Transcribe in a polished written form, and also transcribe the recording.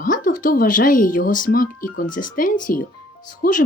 Багато хто вважає його смак і консистенцію схожим.